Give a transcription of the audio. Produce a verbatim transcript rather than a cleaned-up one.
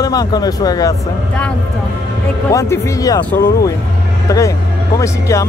Le mancano le sue ragazze? Tanto. Ecco. Quanti figli ha solo lui? Tre. Come si chiama?